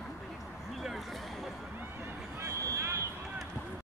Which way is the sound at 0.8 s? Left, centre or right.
Centre.